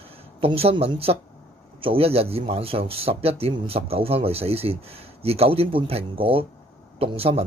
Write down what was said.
動新聞則早一日以晚上11點59分為死線，而9點半蘋果動新聞。